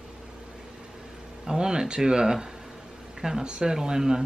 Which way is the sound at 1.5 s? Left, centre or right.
Centre.